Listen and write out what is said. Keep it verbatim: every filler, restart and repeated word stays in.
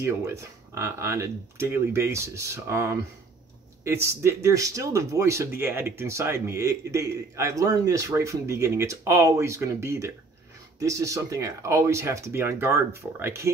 Deal with uh, on a daily basis. Um, it's there's still the voice of the addict inside me. It, they, I've learned this right from the beginning. It's always gonna be there. This is something I always have to be on guard for. I can't.